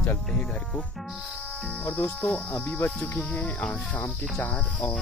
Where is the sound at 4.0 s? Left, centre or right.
Left.